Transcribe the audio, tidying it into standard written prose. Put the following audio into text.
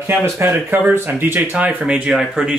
Canvas padded covers. I'm DJ Ty from AGI Pro.